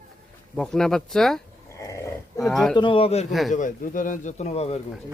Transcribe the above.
বকনা বাচ্চা। যত্ন ভাবে এরকম হচ্ছে ভাই, দুধের যত্ন ভাবে এরকম হচ্ছে।